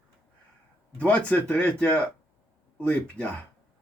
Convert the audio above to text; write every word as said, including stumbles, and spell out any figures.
двадцять третє липня.